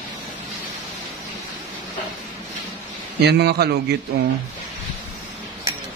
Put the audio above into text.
Yan mga kalugit, oh.